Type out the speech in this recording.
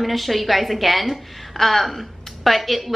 I'm gonna show you guys again, but it